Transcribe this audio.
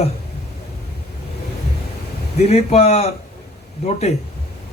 Dilip Dhote.